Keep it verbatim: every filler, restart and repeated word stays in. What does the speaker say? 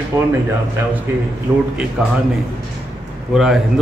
कौन नहीं जानता है, उसकी लूट की कहानी पूरा हिंदू।